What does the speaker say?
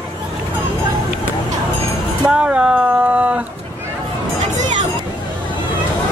Lara!